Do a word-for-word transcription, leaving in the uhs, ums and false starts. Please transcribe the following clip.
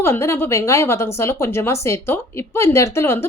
வந்து நம்ம வெங்காயம் வதங்க சொல்ல கொஞ்சமாக சேர்த்தோம். இப்போ இந்த இடத்துல வந்து.